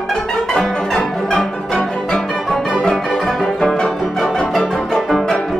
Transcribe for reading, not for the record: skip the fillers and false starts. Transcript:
(no speech)